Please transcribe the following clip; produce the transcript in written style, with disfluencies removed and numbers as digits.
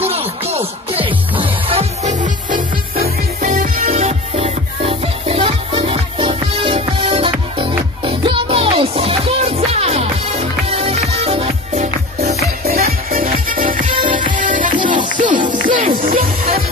Vamos! Forza! Su, su, su!